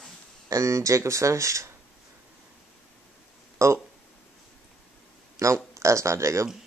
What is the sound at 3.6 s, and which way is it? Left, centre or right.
Speech, right.